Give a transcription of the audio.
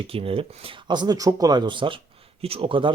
Çekeyim dedim. Aslında çok kolay dostlar. Hiç o kadar.